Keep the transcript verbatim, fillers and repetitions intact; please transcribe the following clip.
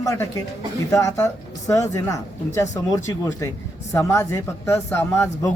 शंभर टक्के इथं आता सहज आहे ना, तुमच्या समोरची गोष्ट आहे. समाज हे फक्त समाज बघ.